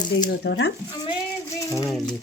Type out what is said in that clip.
ଦେବ ତୋର। Amazing.